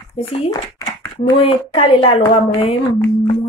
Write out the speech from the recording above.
You see? Mwen kale lalo a, mwen.